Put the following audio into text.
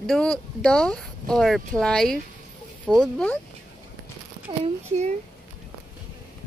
Do dog or play football? I am here.